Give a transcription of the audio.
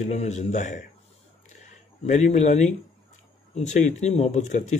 दिलों में ज़िंदा है। मैरी मिलानी उनसे इतनी मोहब्बत करती।